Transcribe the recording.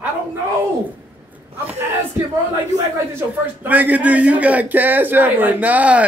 I don't know. I'm asking, bro. Like, you act like this your first time. Nigga, do you got Cash App or not?